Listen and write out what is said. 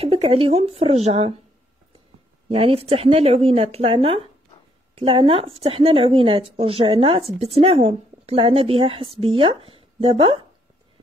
نحبك عليهم في الرجعة، يعني فتحنا العوينات، طلعنا فتحنا العوينات ورجعنا ثبتناهم، طلعنا بها حسبيه. دابا.